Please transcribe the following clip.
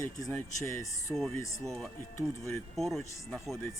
Які знають честь, совість слова. І тут, говорить, поруч знаходиться.